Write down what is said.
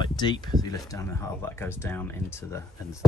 Quite deep, so you lift down the hull, that goes down into the